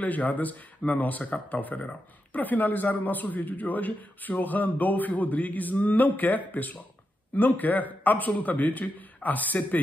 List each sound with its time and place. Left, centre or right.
0.0 s a man's voice: left